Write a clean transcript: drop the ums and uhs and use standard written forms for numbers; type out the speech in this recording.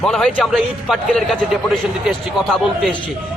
মনে হয়েছে আমরা ইট পাটকেলের কাছে ডেপুটেশন দিতে এসেছি, কথা বলতে এসেছি।